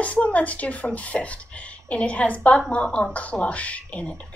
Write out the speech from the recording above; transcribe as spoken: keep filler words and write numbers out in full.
This one let's do from fifth, and it has battement en cloche in it.